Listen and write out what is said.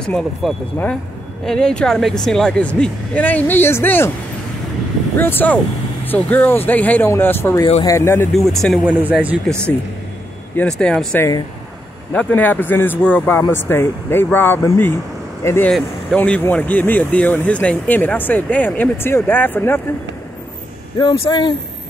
Motherfuckers, man. And they ain't try to make it seem like it's me. It ain't me, it's them. Real talk. So girls, they hate on us for real. Had nothing to do with tinted windows, as you can see. You understand what I'm saying? Nothing happens in this world by mistake. They robbing me and then don't even want to give me a deal. And his name Emmett. I said, damn, Emmett Till died for nothing. You know what I'm saying?